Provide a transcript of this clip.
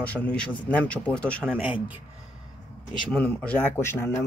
nő, és az nem csoportos, hanem egy. És mondom, a zsákosnál nem.